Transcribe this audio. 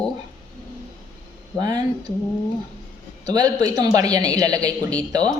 1, 2, 12 po itong barya na ilalagay ko dito.